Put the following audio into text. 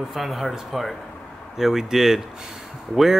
We found the hardest part. Yeah, we did. Where